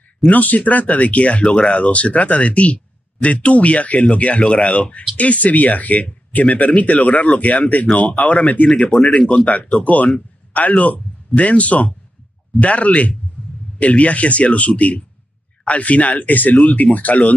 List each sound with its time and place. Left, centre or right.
0.2 s speech: left